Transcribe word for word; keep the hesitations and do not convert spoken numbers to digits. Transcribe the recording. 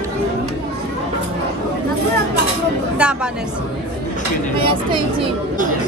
Могу я попробовать? Да, Բանես։ Հայաստանի։